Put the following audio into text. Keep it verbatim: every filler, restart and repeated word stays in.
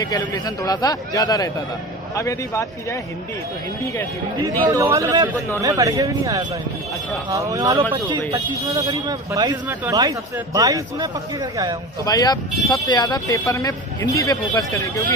Calculation थोड़ा सा ज़्यादा रहता था। अब यदि बात की जाए हिंदी, तो हिंदी कैसी रही? हिंदी तो मतलब मैं मैं पढ़ के भी नहीं आया था हिंदी। अच्छा। हाँ, वालों पच्चीस पच्चीस में तो करीब मैं बाईस में बाईस बाईस में पक्के करके आया हूँ। तो भाई आप सबसे ज़्यादा पेपर में हिंदी पे फोकस करें, क्योंकि।